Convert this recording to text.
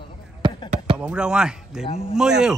Bóng ra ngoài, điểm 10 đều.